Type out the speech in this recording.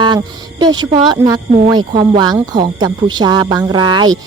ๆ โดยเฉพาะนักมวยความหวังของกัมพูชาบางราย